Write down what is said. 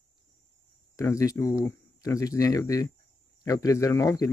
Transistorzinho aí é o 1309, que ele